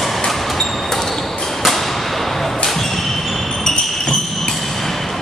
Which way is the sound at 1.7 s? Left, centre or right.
Centre.